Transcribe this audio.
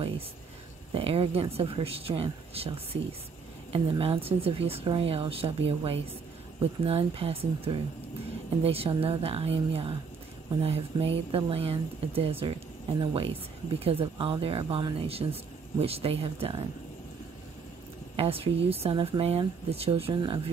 Waste. The arrogance of her strength shall cease, and the mountains of Yisrayl shall be a waste, with none passing through. And they shall know that I am Yah, when I have made the land a desert and a waste, because of all their abominations which they have done. As for you, son of man, the children of